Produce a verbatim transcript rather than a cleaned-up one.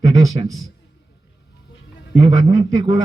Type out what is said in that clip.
Traditions. ఇవన్నింటినీ కూడా.